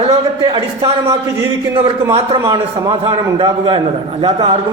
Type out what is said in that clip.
പരലോകത്തെ അടിസ്ഥാനമാക്കി ജീവിക്കുന്നവർക്ക് മാത്രമാണ് സമാധാനം ഉണ്ടാവുക എന്നതാണ്. അല്ലാത്ത ആർക്കും.